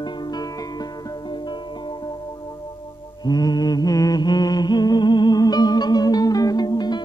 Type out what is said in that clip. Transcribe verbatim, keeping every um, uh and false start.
Mm-hmm.